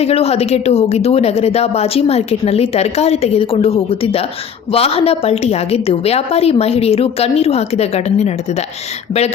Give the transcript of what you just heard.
ಹದಗೆಟ್ಟು ಹೋಗಿದ್ದು, ನಗರದ ಬಾಜಿ ಮಾರ್ಕೆಟ್ನಲ್ಲಿ ತರಕಾರಿ ತೆಗೆದುಕೊಂಡು ಹೋಗುತ್ತಿದ್ದ ವಾಹನ ಪಲ್ಟಿಯಾಗಿದ್ದು, ವ್ಯಾಪಾರಿ ಮಹಿಳೆಯರು ಕಣ್ಣೀರು ಹಾಕಿದ ಘಟನೆ ನಡೆದಿದೆ.